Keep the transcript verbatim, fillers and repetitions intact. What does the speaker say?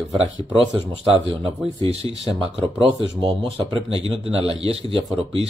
Βραχυπρόθεσμο στάδιο να βοηθήσει, σε μακροπρόθεσμο όμως θα πρέπει να γίνονται εναλλαγές και διαφοροποιήσεις.